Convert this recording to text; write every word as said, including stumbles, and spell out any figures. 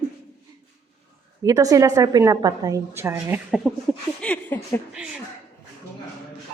Dito sila, sir, pinapatay. Char.